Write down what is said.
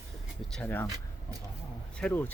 이 차량 새로.